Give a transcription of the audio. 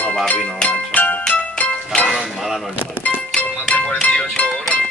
No, papi, no, macho, no. Está normal, anormal. Son más de 48 horas.